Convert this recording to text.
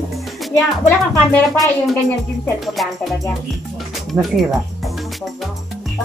Yeah, wala kang camera pa, yung ganyan din cellphone lang talaga. Nasira. Ah, baba.